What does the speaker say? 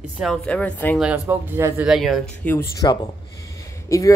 It sounds everything like a smoke detector, then you're in huge trouble. If you're